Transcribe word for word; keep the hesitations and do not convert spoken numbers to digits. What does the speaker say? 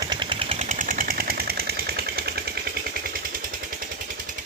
(no speech)